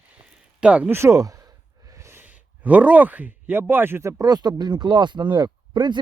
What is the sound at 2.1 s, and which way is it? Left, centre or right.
Speech, centre.